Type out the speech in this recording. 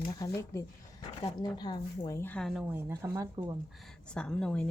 นะคะ เลขเด็ดกับแนวทางหวยฮานอยนะคะ มัดรวม 3 หน่วย